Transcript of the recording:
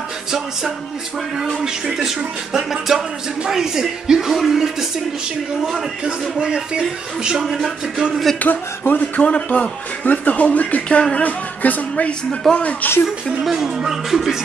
So I solemnly swear to always treat this room like my daughters and raise it. You couldn't lift a single shingle on it, 'cause the way I feel, I'm strong enough to go to the club or the corner pub, lift the whole liquor counter up, 'cause I'm raising the bar and shoot for the moon. But I'm too busy.